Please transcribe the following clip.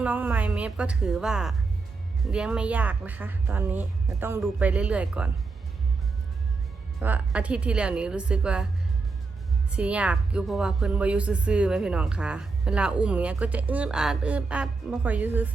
น้องไมเมฟก็ถือว่า เลี้ยงไม่ยากนะคะ ตอนนี้เราต้องดูไปเรื่อยๆก่อน เพราะว่าอาทิตย์ที่แล้วนี้รู้สึกว่า สิยากอยู่เพราะว่าเพิ่นบ่อยู่ซื่อๆแม่พี่น้องคะเวลาอุ้มเงี้ยก็จะอืดอาดอืดอาดบ่ค่อยอยู่ซื่อ